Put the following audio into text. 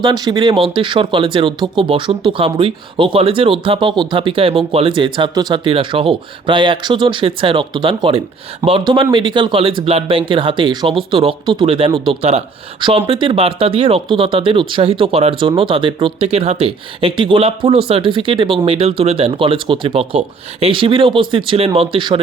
রক্তদান শিবিরে মন্তেশ্বর কলেজের অধ্যক্ষ বসন্ত খামরুই ও কলেজের অধ্যাপক, অধ্যাপিকা এবং কলেজে ছাত্রছাত্রীরা সহ প্রায় 100 জন স্বেচ্ছায় রক্তদান করেন। বর্ধমান medical college blood ব্যাংকের হাতে সমস্ত রক্ত তুলে দেন উদ্যোক্তারা। সম্প্রীতির বার্তা দিয়ে রক্তদাতাদের উৎসাহিত করার জন্য তাদের প্রত্যেকের হাতে একটি গোলাপ ফুল ও সার্টিফিকেট এবং মেডেল তুলে দেন কলেজ কর্তৃপক্ষ। এই শিবিরে উপস্থিত ছিলেন মন্তেশ্বরের।